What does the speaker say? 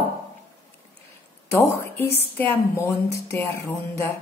Doch ist der Mond der Runde.